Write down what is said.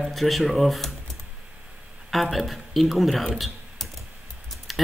Treasure of Apep in onderhoud.